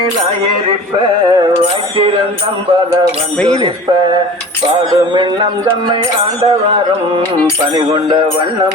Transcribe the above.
எரிப்ப வாய்த்திருந்தம்பல வந்திருப்ப பாடும் எண்ணம் தம்மை ஆண்டவாரும் பணி கொண்ட வண்ணம்.